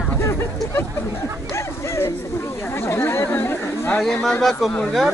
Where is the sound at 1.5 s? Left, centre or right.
Left.